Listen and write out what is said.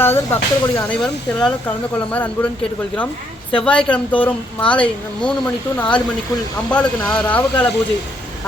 பக்தர்கள் அனைவரும் திரளாக கலந்து கொள்ளுமாறு அன்புடன் கேட்டுக்கொள்கிறோம். செவ்வாய்க்கிழமை தோறும் மாலை 3 மணி டு 4 மணிக்குள் அம்பாளுக்கு ராவுகால பூஜை.